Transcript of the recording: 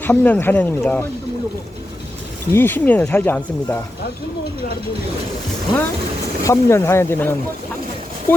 3년 4년입니다. 20년을 살지 않습니다. 3년 4년 되면은.